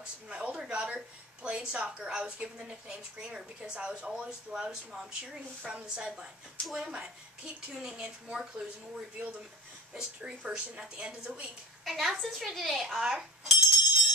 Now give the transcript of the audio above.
When my older daughter played soccer, I was given the nickname Screamer because I was always the loudest mom cheering from the sideline. Who am I? Keep tuning in for more clues and we'll reveal the mystery person at the end of the week. Our announcements for today are: